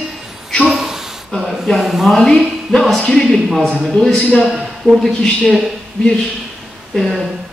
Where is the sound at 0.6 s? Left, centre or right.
Centre.